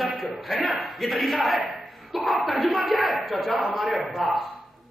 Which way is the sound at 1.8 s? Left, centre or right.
Centre.